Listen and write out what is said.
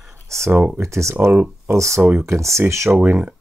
So it is all also, you can see, showing.